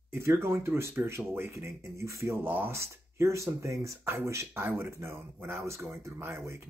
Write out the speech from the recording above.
If you're going through a spiritual awakening and you feel lost, here are some things I wish I would have known when I was going through my awakening.